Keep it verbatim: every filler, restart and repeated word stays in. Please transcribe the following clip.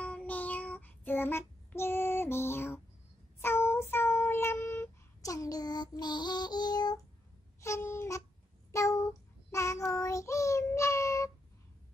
Mèo rửa mặt như mèo, sâu sâu lắm chẳng được mẹ yêu. Khăn mặt đâu mà ngồi lim láp.